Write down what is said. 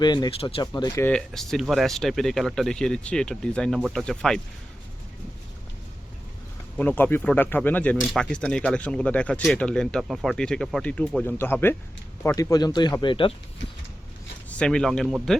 Next হচ্ছে আপনাদেরকে silver ash টাইপের এই কালারটা দেখিয়ে দিচ্ছি। এটা ডিজাইন নম্বরটা হচ্ছে 5। কোনো কপি প্রোডাক্ট হবে না, জেনুইন পাকিস্তানি কালেকশনগুলো দেখাচ্ছি। এটার লেন্থ আপনার 40 থেকে 42 পর্যন্ত হবে, 40 পর্যন্তই হবে এটার সেমি লংয়ের মধ্যে।